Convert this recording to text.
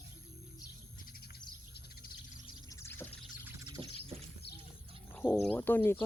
โหต้นนี้ก็